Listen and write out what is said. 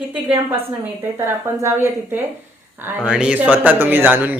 किती ग्रॅम पासून मिळते, तर आपण जाऊया तिथे आणि स्वतः तुम्ही जाणून.